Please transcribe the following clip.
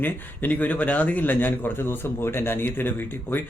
എനിക്കൊരു പരാതിയില്ല. ഞാൻ കുറച്ച് ദിവസം പോയിട്ട് എന്റെ അനിയത്തിയുടെ വീട്ടിൽ പോയി.